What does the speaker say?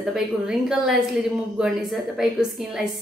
तपाईको रिङ्कललाई यसले रिमुभ गर्नेछ, तपाईको स्किनलाई।